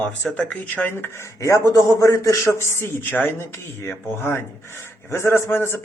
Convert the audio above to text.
Такий чайник. Я буду говорити, що всі чайники є погані. І ви зараз мене